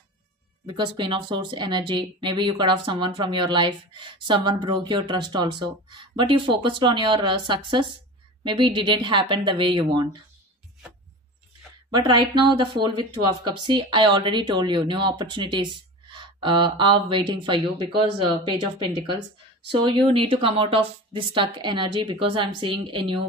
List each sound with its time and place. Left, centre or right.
0.7 s speech: centre
11.9 s speech: centre